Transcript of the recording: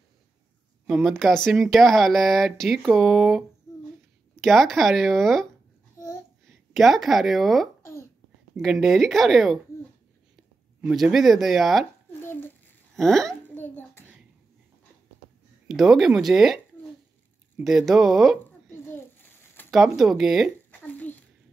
मोहम्मद कासिम, क्या हाल है? ठीक हो? क्या खा रहे हो? क्या खा रहे हो? गंडेरी खा रहे हो? मुझे भी दे दो यार। हाँ, दोगे मुझे? दे दो। कब दोगे? अभी।